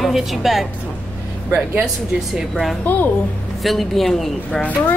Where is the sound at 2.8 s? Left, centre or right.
Left.